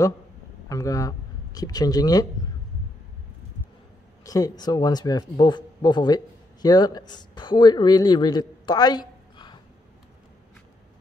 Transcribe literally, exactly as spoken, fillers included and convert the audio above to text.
I'm gonna keep changing it. Okay, so once we have both, both of it here, let's pull it really, really tight.